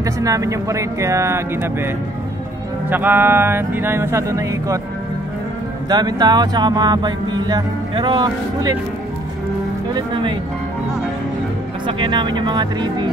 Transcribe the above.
Kasi namin yung parade kaya ginabi. Tsaka hindi namin masyado naikot. Daming tao tsaka mahaba yung pila. Pero sulit. Sulit na may. Kasakyan namin yung mga 3D.